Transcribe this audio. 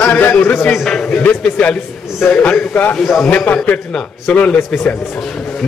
Nous avons reçu des spécialistes, en tout cas, n'est pas pertinent selon les spécialistes.